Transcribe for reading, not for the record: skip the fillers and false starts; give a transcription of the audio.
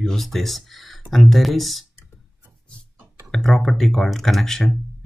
Use this, and there is a property called connection.